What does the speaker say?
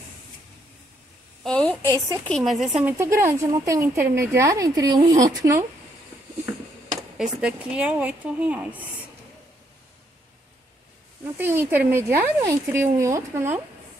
Ou esse aqui, mas esse é muito grande, não tem um intermediário entre um e outro, não? Esse daqui é R$ 8. Não tem um intermediário entre um e outro, não?